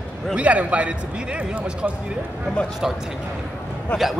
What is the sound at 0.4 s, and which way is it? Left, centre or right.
A man's voice, right.